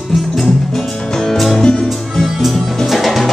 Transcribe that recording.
(no speech)